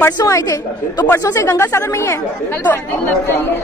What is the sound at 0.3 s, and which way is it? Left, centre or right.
Speech, left.